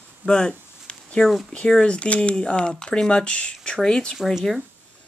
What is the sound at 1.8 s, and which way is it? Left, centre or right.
Speech, left.